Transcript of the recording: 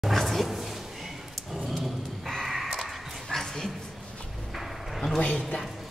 Vær sitt. Vær sitt. Og nå helt.